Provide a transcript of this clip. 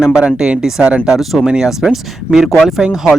Number అంటే ఏంటి sir అంటారు so many aspirants. మీరు క్వాలిఫైయింగ్ హాల్